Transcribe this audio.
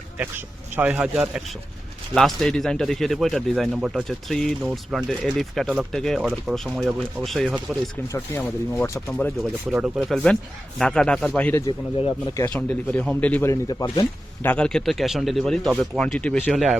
100, 6100। Last এই ডিজাইনটা দেখিয়ে দেবো। এটা ডিজাইন নম্বরটা হচ্ছে 3, নোটস ব্র্যান্ডের এলিফ ক্যাটালগ থেকে। অর্ডার করার সময় অবশ্যই এভাবে করে স্ক্রিনশট নিয়ে আমাদের ইমো হোয়াটসঅ্যাপ নম্বরে যোগাযোগ করে অর্ডার করে ফেলবেন। ঢাকার বাইরে যে কোনো জায়গায় আপনারা cash on delivery, home delivery নিতে পারবেন। ঢাকার ক্ষেত্রে cash on delivery, তবে কোয়ান্টিটি বেশি হলে।